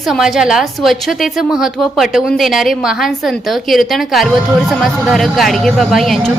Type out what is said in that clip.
समाजाला स्वच्छतेचं महत्त्व पटवून देणारे महान संत, कीर्तनकार व थोर समाजसुधारक गाडगेबाबा यांच्या.